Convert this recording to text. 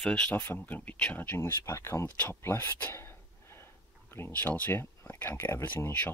First off, I'm going to be charging this pack on the top left. Green cells here. I can't get everything in shot.